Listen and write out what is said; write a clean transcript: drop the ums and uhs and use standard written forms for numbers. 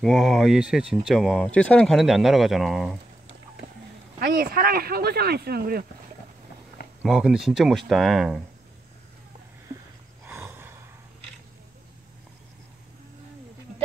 와, 이 새 진짜 와. 쟤 사람 가는데 안 날아가잖아. 아니, 사람이 한 곳에만 있으면 그래요. 와, 근데 진짜 멋있다.